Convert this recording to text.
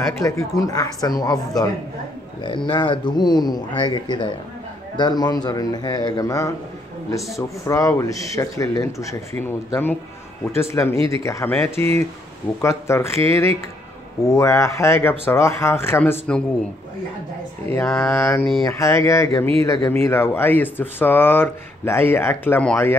اكلك يكون أحسن وأفضل، لأنها دهون وحاجة كده يعني. ده المنظر النهائي يا جماعة للسفرة وللشكل اللي انتوا شايفينه قدامكم. وتسلم إيدك يا حماتي وكتر خيرك، وحاجة بصراحة 5 نجوم، يعني حاجة جميلة جميلة. وأي استفسار لأي أكلة معينة.